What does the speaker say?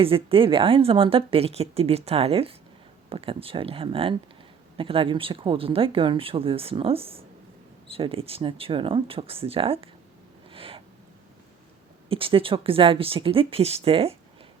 Lezzetli ve aynı zamanda bereketli bir tarif. Bakın şöyle hemen ne kadar yumuşak olduğunu da görmüş oluyorsunuz. Şöyle içini açıyorum. Çok sıcak. İçi de çok güzel bir şekilde pişti.